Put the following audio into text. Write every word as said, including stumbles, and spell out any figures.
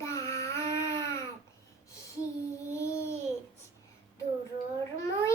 Ben hiç durur muyum?